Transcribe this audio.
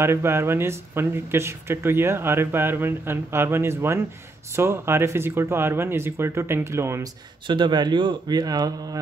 RF by R1 is 1, it gets shifted to here. RF by R1 and R1 is 1, so RF is equal to R1 is equal to 10 kilo ohms. So the value we